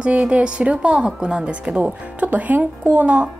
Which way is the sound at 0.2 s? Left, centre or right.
Centre.